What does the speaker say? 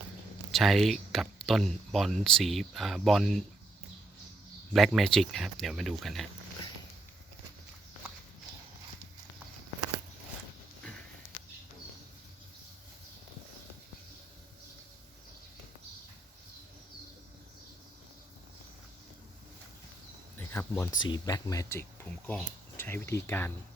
ใช้กับต้นบอนสีบอน Black Magic นะครับ เดี๋ยวมาดูกันฮะ นะครับบอนสี Black Magic ผมก็ใช้วิธีการ